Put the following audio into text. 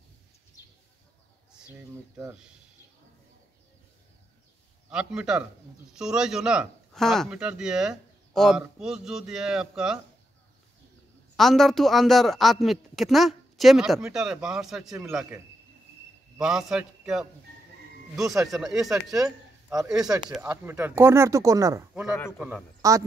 6 metre, 8 metre चौड़ाई जो ना, हाँ। 8 मीटर दिया है। और पोस्ट जो दिया है आपका अंदर टू अंदर 8 मीटर, कितना? 6 meter. 8 metre है बाहर साइड से मिला के, बाहर साइड का दो साइड से ना, ए साइड से और ए साइड से 8 meter दिया। Corner to corner. Corner to corner. 8।